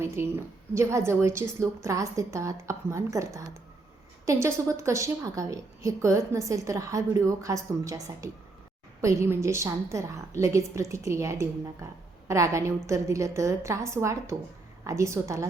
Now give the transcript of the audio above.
मैत्रिणींनो, जेव्हा जवळचेच लोक त्रास देतात, अपमान करतात, त्यांच्यासोबत कसे वागावे हे कळत नसेल तर हा व्हिडिओ खास तुमच्यासाठी. पहिली म्हणजे शांत राहा, लगेच प्रतिक्रिया देऊ नका. रागाने उत्तर दिलं तर त्रास वाढतो. आधी स्वतःला.